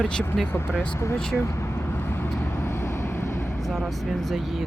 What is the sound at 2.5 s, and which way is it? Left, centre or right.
Vehicle, left.